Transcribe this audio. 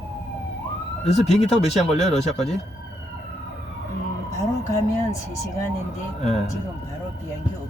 그래서 비행기 타고 몇 시간 걸려요, 러시아까지? 바로 가면 3시간인데 예. 지금 바로 비행기.